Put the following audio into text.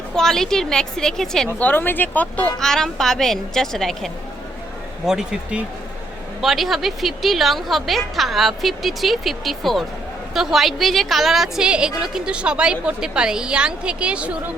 কোয়ালিটির ম্যাক্সি দেখেছেন, গরমে যে কত আরাম পাবেন, জাস্ট দেখেন। বডি 50। বডি হবে 50, লং হবে 53, 54। তো হোয়াইট বেজে কালার আছে, এগুলো কিন্তু সবাই পরতে পারে, ইয়াং থেকে শুরু।